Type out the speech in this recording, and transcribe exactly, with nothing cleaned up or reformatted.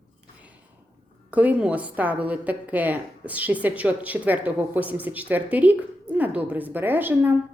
Клеймо ставили таке з шістдесят четвертого по сімдесят четвертий рік, вона добре збережена.